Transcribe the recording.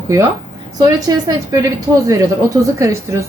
Kokuyor. Sonra içerisine böyle bir toz veriyorlar. O tozu karıştırıyorsun.